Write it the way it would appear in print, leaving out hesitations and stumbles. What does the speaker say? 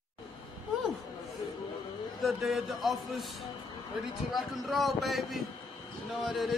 Woo. The day at the office, ready to rock and roll, baby. You know what it is.